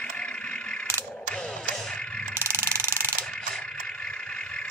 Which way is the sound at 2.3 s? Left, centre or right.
Right.